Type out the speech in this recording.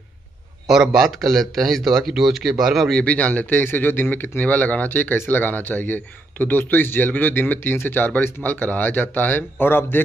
और अब बात कर लेते हैं इस दवा की डोज के बारे में और ये भी जान लेते हैं इसे जो दिन में कितनी बार लगाना चाहिए, कैसे लगाना चाहिए। तो दोस्तों इस जेल को जो दिन में 3 से 4 बार इस्तेमाल कराया जाता है। और आप देख